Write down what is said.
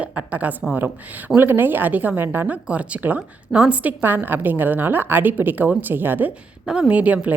அட்டகாசமாக வரும். உங்களுக்கு நெய் அதிகம் வேண்டான்னா குறைச்சிக்கலாம். நான்ஸ்டிக் பேன் அப்படிங்கிறதுனால அடி பிடிக்கவும் செய்யாது. நம்ம மீடியம் ஃப்ளேம்.